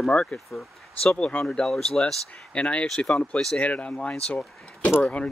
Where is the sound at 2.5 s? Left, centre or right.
Centre.